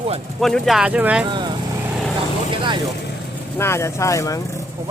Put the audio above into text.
อ้วน อ้วนยุทธยาใช่ไหม จำรถแกได้อยู่ น่าจะใช่มั้ง ผม